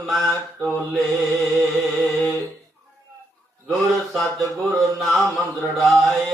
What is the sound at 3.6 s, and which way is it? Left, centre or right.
Chant, centre.